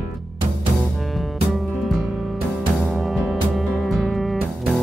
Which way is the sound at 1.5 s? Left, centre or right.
Centre.